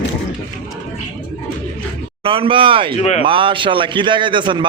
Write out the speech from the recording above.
নয়ন ভাই, মাশাআল্লাহ, কি দেখাইতেছেন?